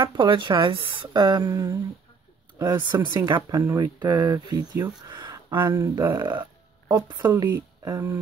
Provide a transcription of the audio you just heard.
I apologize, something happened with the video, and hopefully.